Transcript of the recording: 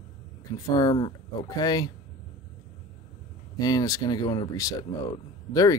Confirm, okay. And it's going to go into reset mode. There you